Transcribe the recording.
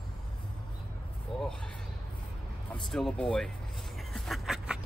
Oh, I'm still a boy.